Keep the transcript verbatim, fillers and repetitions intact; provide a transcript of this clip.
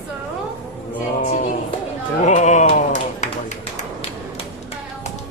제 지인이 있습니다. 우와, 대박이다.